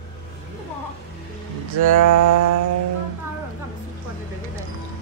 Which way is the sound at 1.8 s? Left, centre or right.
Right.